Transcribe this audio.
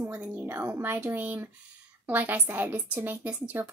More than you know. My dream, like I said, is to make this into a